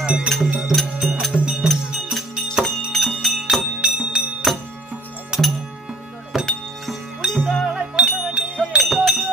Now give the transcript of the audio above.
புலித்தோலை போட்ட வண்டி.